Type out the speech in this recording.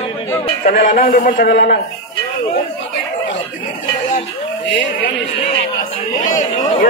Sané lanang dumun, sané lanang.